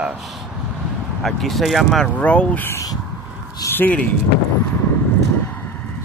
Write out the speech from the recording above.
Aquí se llama Rose City.